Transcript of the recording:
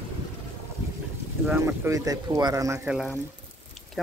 આમાં કવિતા ફુવારા નાખેલા આમાં.